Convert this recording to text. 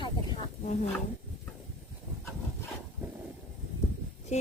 ไข่กระทะ อือหือ